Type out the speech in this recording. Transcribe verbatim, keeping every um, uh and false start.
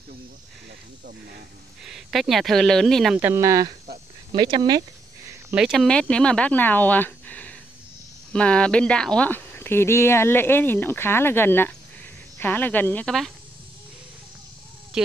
Cách nhà thờ lớn thì nằm tầm mấy trăm mét. Mấy trăm mét nếu mà bác nào mà bên đạo á thì đi lễ thì nó cũng khá là gần ạ. Khá là gần nha các bác.